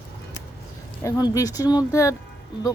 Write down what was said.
এখন বৃষ্টির মধ্যে আর।